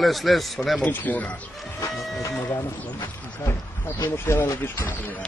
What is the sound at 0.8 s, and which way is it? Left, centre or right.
Speech, left.